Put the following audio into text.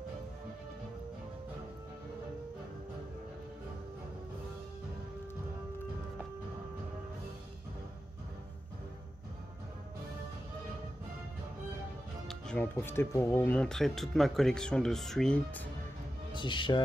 Je vais en profiter pour vous montrer toute ma collection de sweats, t-shirts.